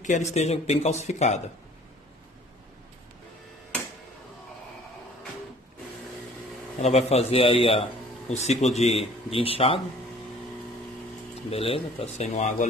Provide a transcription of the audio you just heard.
Que ela esteja bem calcificada. Ela vai fazer aí o ciclo de enxágue. Beleza? Tá saindo água.